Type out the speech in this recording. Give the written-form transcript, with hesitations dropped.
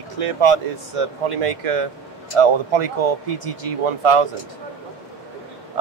Clear part is Polymaker or the Polycor PTG 1000.